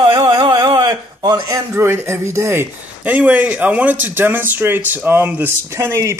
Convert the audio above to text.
Hi on Android every day. Anyway, I wanted to demonstrate this 1080p.